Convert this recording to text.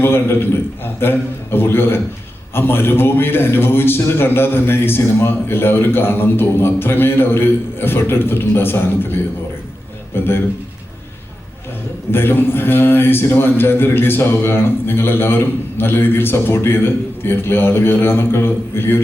കണ്ടിട്ടുണ്ട്. പുള്ളി പറയാം, ആ മരുഭൂമിയിൽ അനുഭവിച്ചത് കണ്ടാൽ തന്നെ ഈ സിനിമ എല്ലാവരും കാണണം എന്ന് തോന്നുന്നു, അത്രമേൽ അവർ എഫേർട്ട് എടുത്തിട്ടുണ്ട് ആ സാധനത്തിൽ എന്ന് പറയുന്നു. അപ്പൊ എന്തായാലും ഈ സിനിമ 5-ാം തീയതി റിലീസാവുകയാണ്. നിങ്ങളെല്ലാവരും നല്ല രീതിയിൽ സപ്പോർട്ട് ചെയ്ത് തിയേറ്ററിൽ ആള് കയറുക എന്നൊക്കെ വലിയൊരു.